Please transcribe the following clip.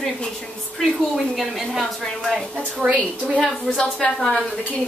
Patients. Pretty cool, we can get them in-house right away. That's great. Do we have results back on the kidney?